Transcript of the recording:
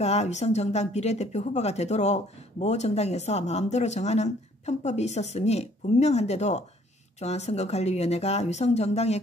위성정당 비례대표 후보가 되도록 모 정당에서 마음대로 정하는 편법이 있었음이 분명한데도 중앙선거관리위원회가 위성정당의